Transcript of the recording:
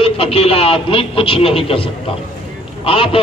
एक अकेला आदमी कुछ नहीं कर सकता। आप।